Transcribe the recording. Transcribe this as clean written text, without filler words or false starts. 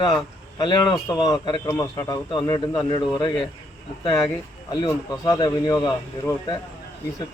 ಕಲ್ಯಾಣೋತ್ಸವ ಕಾರ್ಯಕ್ರಮ ಸ್ಟಾರ್ಟ್ ಆಗುತ್ತೆ. 12ರಿಂದ 12:30ಗೆ ಮುಕ್ತಾಯ ಆಗಿ ಅಲ್ಲಿ ಒಂದು ಪ್ರಸಾದ ವಿನಿಯೋಗ ಇರುತ್ತೆ. ಈ ಸತಿ.